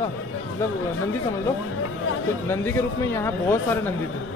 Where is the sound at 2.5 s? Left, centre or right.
Centre.